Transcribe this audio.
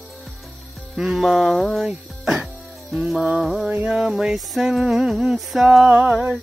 मायामै संसार।